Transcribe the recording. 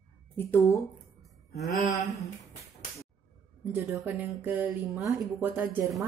Itu. Menjodohkan yang kelima, ibu kota Jerman.